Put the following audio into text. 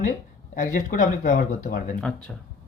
Adjust করে আপনি ব্যবহার করতে পারবেন। আচ্ছা।